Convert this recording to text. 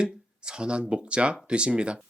선한 목자 되십니다.